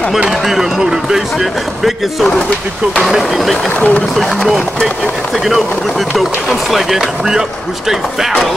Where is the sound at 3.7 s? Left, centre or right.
Left.